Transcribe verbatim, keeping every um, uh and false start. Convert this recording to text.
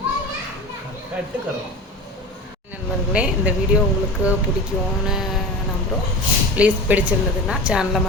கட்டுக்கிறோம். நண்பர்களே, இந்த வீடியோ உங்களுக்கு பிடிக்கும்னு நம்புகிறோம். ப்ளீஸ் பிடிச்சிருந்ததுன்னா சேனலை.